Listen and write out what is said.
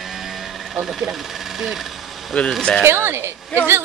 Oh, look at him. Dude. Look at this He's killing it. Is it